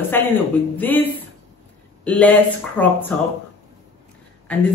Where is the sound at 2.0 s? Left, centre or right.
Centre.